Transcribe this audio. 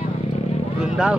Belum tahu.